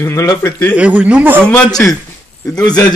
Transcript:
Yo no la apreté. Güey, no manches. O sea,